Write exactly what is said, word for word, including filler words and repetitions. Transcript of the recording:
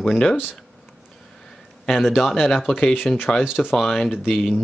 Windows, and the dot net application tries to find the